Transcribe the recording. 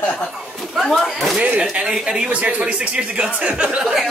I made it. And he was here 26 years ago too.